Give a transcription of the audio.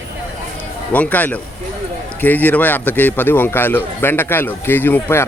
వంకాయలు కేజీ 20, అర్ధ కేజీ 10 వంకాయలు. బెండకాయలు కేజీ 30.